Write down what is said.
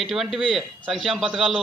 ఇటువంటివి సంక్షేమ పథకాలు.